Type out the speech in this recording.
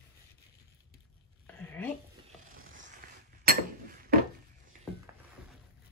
All right.